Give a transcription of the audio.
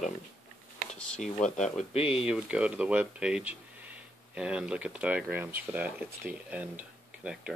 To see what that would be, you would go to the web page and look at the diagrams for that. It's the end connector.